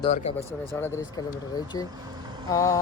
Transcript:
Dwarka 237 kilometre રહ્યું છે. આ.